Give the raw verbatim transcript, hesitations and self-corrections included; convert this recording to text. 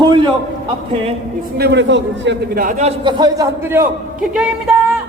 서울역 앞에 숭례문에서 시작됩니다. 안녕하십니까, 사회자 한근영 김경희입니다.